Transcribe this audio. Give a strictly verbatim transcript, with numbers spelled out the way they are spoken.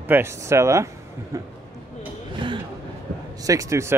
Bestseller. Six two seven.